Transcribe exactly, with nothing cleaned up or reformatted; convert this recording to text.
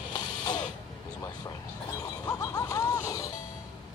He's my friend.